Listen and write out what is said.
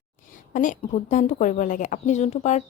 মানে ভোটদানটো কৰিব লাগে। আপুনি যোনটো পাৰ্ট।